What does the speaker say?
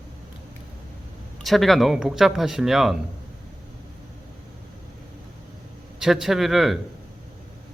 채비가 너무 복잡하시면 제 채비를